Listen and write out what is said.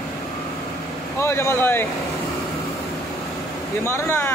ओ जमाल भाई, ये मारो ना।